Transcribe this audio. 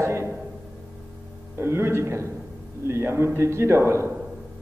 Logically یا منطقي ډول.